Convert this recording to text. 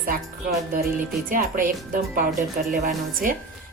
સાકર દરી લીધી છે. આપણે એકદમ પાવડર કરી લેવાનો છે.